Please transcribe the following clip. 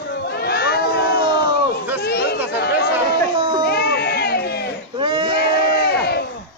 2, Es la cerveza. 3.